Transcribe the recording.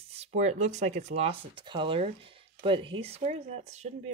where it looks like it's lost its color, but he swears that shouldn't be